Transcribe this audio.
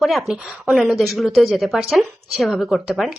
পরে আপনি অন্যান্য দেশগুলোতেও যেতে পারছেন, সেভাবে করতে পারেন।